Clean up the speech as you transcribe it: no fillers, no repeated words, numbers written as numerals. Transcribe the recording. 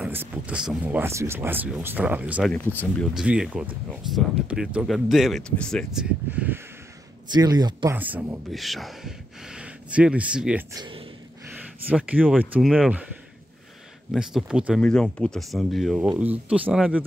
11 puta sam ulazio, izlazio u Australiju. Zadnji put sam bio 2 godine u Australiji, prije toga 9 mjeseci. Cijeli Japan sam obišao. Cijeli svijet. Svaki ovaj tunel, ne 100 puta, milion puta sam bio. Tu sam radio.